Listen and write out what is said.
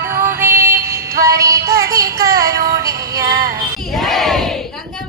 ತ್ವರಿತದಿ ಕರುಣೆಯ.